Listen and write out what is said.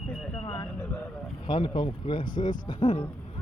Var. Hani Pamuk Prenses?